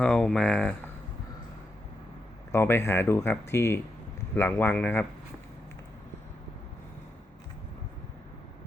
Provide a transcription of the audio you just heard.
เข้ามา ลองไปหาดูครับที่หลังวังนะครับ